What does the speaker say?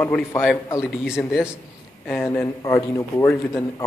125 LEDs in this, and an Arduino board with an